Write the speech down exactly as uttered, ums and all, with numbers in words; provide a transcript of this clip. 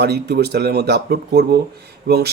ইউটিউবের চ্যানেলের মধ্যে আপলোড করব এবং।